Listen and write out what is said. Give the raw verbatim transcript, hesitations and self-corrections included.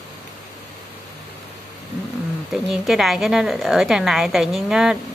Ừ, tự nhiên cái đây cái nó ở trên này tự nhiên nó.